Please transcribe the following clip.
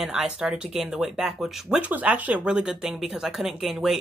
And I started to gain the weight back, which was actually a really good thing because I couldn't gain weight.